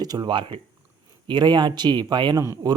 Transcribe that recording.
சொல்வார்கள். இறையாட்சி பயணம் ஒரு